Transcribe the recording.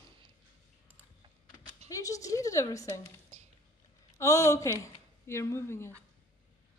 You just deleted everything. Oh, okay. You're moving it.